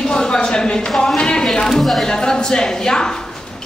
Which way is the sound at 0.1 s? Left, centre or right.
Centre.